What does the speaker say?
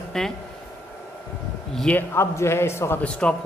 सकते हैं। ये अब जो है इस वक्त स्टॉप।